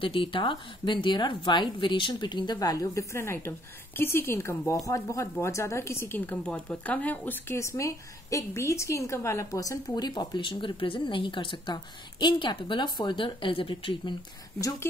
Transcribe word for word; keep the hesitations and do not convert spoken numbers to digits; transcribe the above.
The data when there are wide variation between the value of different items. किसी की income बहुत बहुत बहुत ज्यादा, किसी की इनकम बहुत बहुत कम है, उस केस में एक बीच की इनकम वाला पर्सन पूरी पॉपुलेशन को रिप्रेजेंट नहीं कर सकता। Incapable of further algebraic treatment, जो कि।